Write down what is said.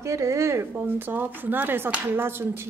마개를 먼저 분할해서 잘라준 뒤.